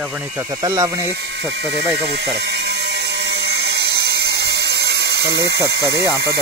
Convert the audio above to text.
अपनी छत है, पहले अपने इस छत पे थे भाई कबूतर, पहले इस छत पे थे, यहाँ पर।